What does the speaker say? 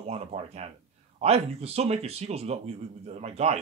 Want a part of canon. Ivan, you can still make your sequels without my guy.